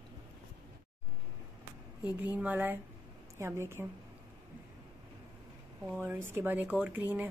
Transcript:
ये ग्रीन वाला है, ये आप देखें, और इसके बाद एक और ग्रीन है।